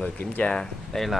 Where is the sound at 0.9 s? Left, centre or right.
Centre.